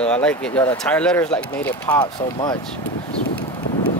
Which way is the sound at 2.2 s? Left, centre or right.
Centre.